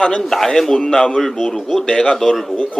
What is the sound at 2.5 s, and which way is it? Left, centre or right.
Speech, left.